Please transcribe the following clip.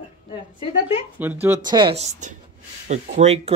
Siéntate. We're gonna do a test for great.